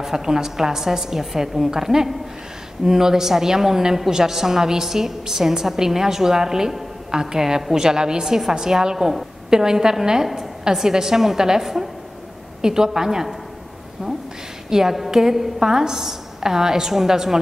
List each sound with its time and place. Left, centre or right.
0.0 s a woman's voice: centre
14.7 s a woman's voice: centre